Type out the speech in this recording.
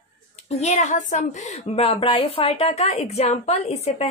ये रहा सम ब्रायोफाइटा का एग्जाम्पल। इससे पहले।